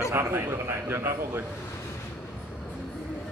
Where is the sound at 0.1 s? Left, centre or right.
Right.